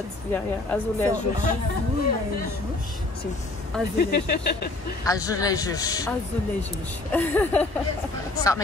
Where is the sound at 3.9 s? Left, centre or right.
Left.